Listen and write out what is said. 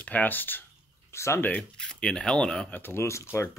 Past Sunday in Helena at the Lewis and Clark.